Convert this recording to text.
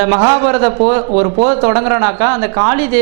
மகாபாரத போர் ஒரு போர் தொடங்குறனாக்கா அந்த காளி.